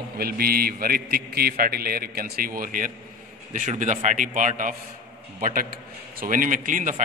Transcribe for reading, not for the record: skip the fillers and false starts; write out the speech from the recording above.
Will be very thick fatty layer. You can see over here. This should be the fatty part of buttock. So when you may clean the